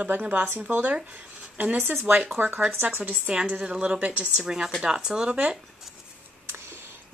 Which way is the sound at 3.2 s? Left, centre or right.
Centre.